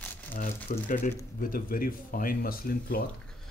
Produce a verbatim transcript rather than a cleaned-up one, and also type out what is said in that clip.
I have filtered it with a very fine muslin cloth.